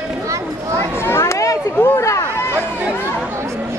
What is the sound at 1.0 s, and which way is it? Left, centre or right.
Chatter, left.